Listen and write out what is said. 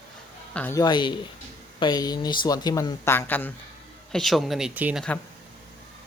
ย่อยไปในส่วนที่มันต่างกัน ให้ชมกันอีกทีนะครับ